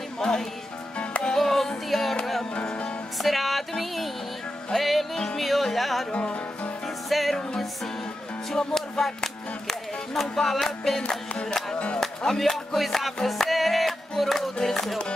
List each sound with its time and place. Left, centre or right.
0.9 s music: left
1.4 s music: centre
2.5 s music: left
3.2 s music: centre
6.1 s music: left
7.1 s music: centre
7.3 s music: centre
12.4 s music: centre